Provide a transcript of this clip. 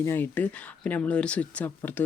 ആയിട്ട് പിന്നെ നമ്മളൊരു സ്വിച്ച് അപ്പുറത്ത്.